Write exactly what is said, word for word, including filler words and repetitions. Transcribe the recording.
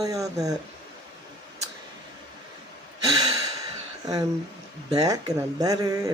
Y'all that I'm back and I'm better.